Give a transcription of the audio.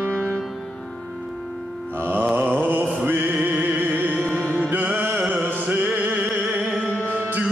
Auf Wiedersehen.